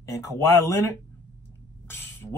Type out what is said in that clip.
And Kawhi Leonard,